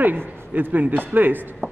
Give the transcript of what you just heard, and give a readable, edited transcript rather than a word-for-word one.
It's been displaced.